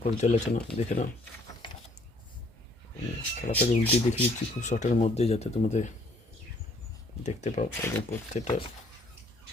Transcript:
পর্যালোচনা দেখে নাও। খেলাটাকে উল্টে দেখিয়ে দিচ্ছি খুব শর্টের মধ্যে, যাতে তোমাদের দেখতে পাও এবং প্রত্যেকটা।